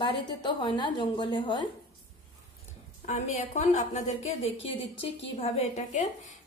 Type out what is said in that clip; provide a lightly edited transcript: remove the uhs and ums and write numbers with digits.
বাড়িতে তো হয় না, জঙ্গলে হয়। আমি এখন আপনাদেরকে দেখিয়ে দিচ্ছি কিভাবে এটাকে।